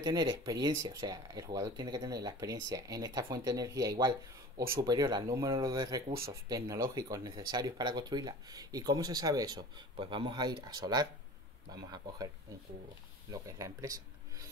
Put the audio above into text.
Tener experiencia, o sea, el jugador tiene que tener la experiencia en esta fuente de energía igual o superior al número de recursos tecnológicos necesarios para construirla. ¿Y cómo se sabe eso? Pues vamos a ir a Solar, vamos a coger un cubo, lo que es la empresa.